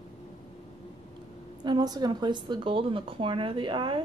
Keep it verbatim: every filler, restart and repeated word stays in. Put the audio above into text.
And I'm also gonna place the gold in the corner of the eye.